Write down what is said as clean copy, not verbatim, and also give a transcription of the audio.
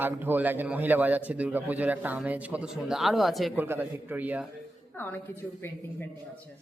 ঢোল একজন মহিলা বাজাচ্ছে, দুর্গাপুজোর একটা আমেজ, কত সুন্দর। আরও আছে কলকাতার ভিক্টোরিয়া, অনেক কিছু পেন্টিং ফেন্টিং আছে।